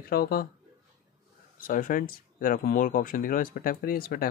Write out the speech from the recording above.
दिख रहा होगा, सॉरी फ्रेंड्स, इधर आपको मोर का ऑप्शन दिख रहा है, इस पर टैप करिए। इस पर टैप।